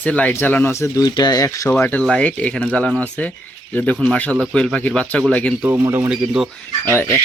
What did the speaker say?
Light জ্বালানো আছে, দুইটা 100 ওয়াটের লাইট এখানে জ্বালানো আছে। যে দেখুন মাশাআল্লাহ কোয়েল পাখির বাচ্চাগুলা কিন্তু মোটামুটি কিন্তু